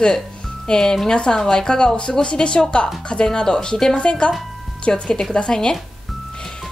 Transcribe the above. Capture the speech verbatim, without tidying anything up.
えー、皆さんはいかがお過ごしでしょうか。風邪などひいてませんか？気をつけてくださいね。